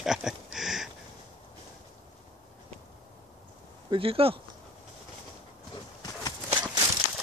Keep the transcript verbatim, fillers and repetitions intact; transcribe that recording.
God. Where'd you go?